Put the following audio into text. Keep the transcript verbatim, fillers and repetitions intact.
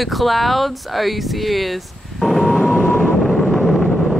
The clouds? Are you serious?